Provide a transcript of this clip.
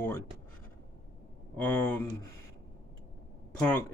Punk.